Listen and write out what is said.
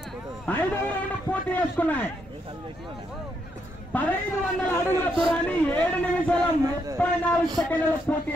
ఐదవ రౌండ్ పూర్తి చేసుకున్నాయి. 1500 అడుగుల దూరాన్ని 7 నిమిషాల 34 సెకండ్ల పూర్తి.